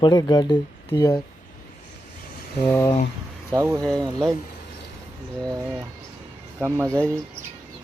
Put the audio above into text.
પડે ગાડી તૈયાર, તો જવું છે અહીંયા લઈને, એટલે ગામમાં જવી.